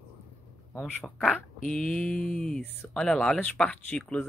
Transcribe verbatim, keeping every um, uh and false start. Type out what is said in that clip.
Vamos focar? Isso. Olha lá, olha as partículas.